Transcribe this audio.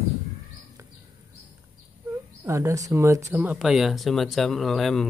Ada semacam apa ya, semacam lem.